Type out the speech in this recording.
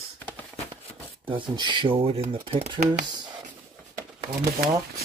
Doesn't show it in the pictures on the box.